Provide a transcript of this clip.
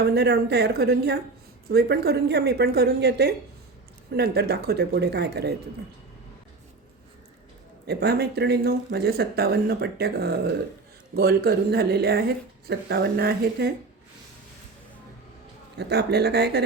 57 round तयार करून घ्या. तुम्ही पण करून घ्या, मी पण करून घेते, नंतर दाखवते पुढे काय करायचं ते. हे पहा मैत्रिणींनो, माझ्या 57 पट्ट्या गोल करून झालेल्या आहेत. 57 आहेत हे. आता आपल्याला काय करायचं?